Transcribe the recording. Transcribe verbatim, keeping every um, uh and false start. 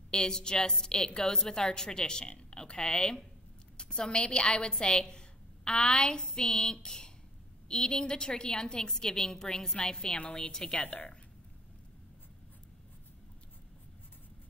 Is just it goes with our tradition, okay? So maybe I would say, I think eating the turkey on Thanksgiving brings my family together.